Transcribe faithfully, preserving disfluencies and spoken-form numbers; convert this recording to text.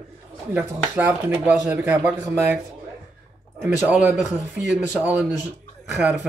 Die lag toch geslapen toen ik was, heb ik haar wakker gemaakt. En met z'n allen hebben gevierd, met z'n allen. Dus ga ervan.